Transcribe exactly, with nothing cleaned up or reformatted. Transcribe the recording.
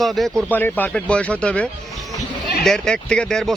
হবে, কোরবানির পারফেক্ট বয়স হতে হবে দেড় এক থেকে দেড় বছর।